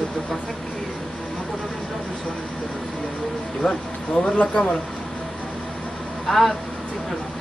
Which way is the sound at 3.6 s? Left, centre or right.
Left.